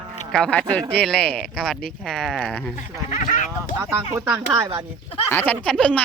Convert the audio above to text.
ข้าวผัดสูตรเจ๊แหล่ สวัสดีค่ะ สวัสดีค่ะ เอาต่างคนต่างถ่ายบาดนี้ ฉันเพิ่งมา